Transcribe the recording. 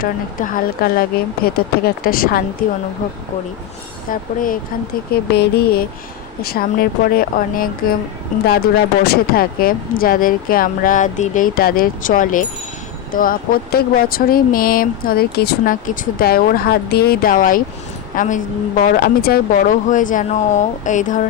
অনেকটা হালকা লাগে, ভেতর থেকে একটা শান্তি অনুভব করি। তারপরে এখান থেকে বেরিয়ে সামনের পরে অনেক দাদুরা বসে থাকে, যাদেরকে আমরা দিলেই তাদের চলে। তো প্রত্যেক বছরই মেয়ে ওদের কিছু না কিছু দেয়, ওর হাত দিয়েই দেওয়াই। আমি চাই বড় হয়ে যেন ও এই ধরনের।